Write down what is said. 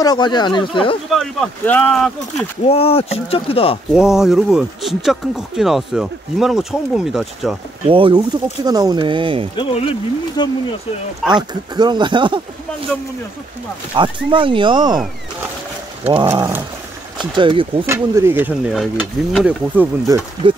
라고 하지 않으셨어요? 이거 봐, 이거 봐. 야, 꺽지. 와, 진짜 크다. 와, 여러분, 진짜 큰 꺽지 나왔어요. 이만한 거 처음 봅니다, 진짜. 와, 여기서 꺽지가 나오네. 내가 원래 민물 전문이었어요. 아, 그런가요? 투망 전문이었어, 투망. 아, 투망이요? 와, 진짜 여기 고수분들이 계셨네요. 여기 민물의 고수분들. 이거.